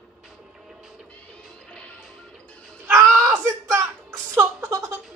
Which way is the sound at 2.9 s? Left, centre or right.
Right.